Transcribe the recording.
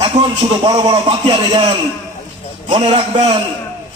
এখন শুধু বড় বড় পাতিয়ারি দেন, মনে রাখবেন।